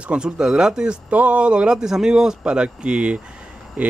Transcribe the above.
Consultas gratis, todo gratis, amigos, para que